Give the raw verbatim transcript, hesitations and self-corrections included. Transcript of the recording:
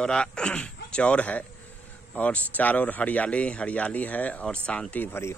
चौड़ा चौर है और चारों ओर हरियाली हरियाली है और शांति भरी।